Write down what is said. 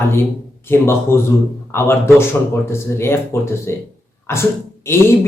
আলিম কিংবা হুজুর আবার দর্শন করতেছে, রেপ করতেছে। আসলে এই।